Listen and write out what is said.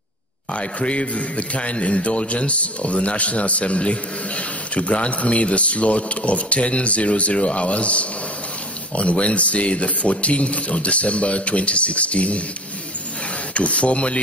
I crave the kind indulgence of the National Assembly to grant me the slot of 10:00 hours on Wednesday, the 14th of December 2016, to formally